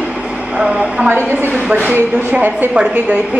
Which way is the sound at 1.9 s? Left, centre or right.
Right.